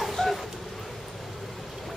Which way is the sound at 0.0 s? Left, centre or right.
Centre.